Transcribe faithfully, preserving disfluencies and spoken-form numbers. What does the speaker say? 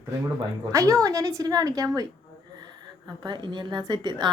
ഇത്രയും കൂടെ ഭയങ്കര. അയ്യോ, ഞാൻ ഇച്ചിരി കാണിക്കാൻ പോയി. അപ്പം ഇനിയെല്ലാം സെറ്റ്.